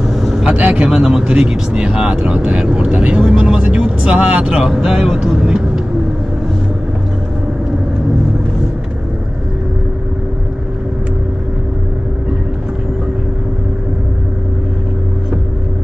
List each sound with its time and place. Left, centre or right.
0.1 s vehicle: centre
0.5 s speech: right
0.8 s speech: centre